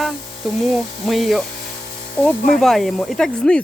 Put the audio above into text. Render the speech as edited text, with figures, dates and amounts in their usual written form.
Тому ми її обмиваємо. І так знизу.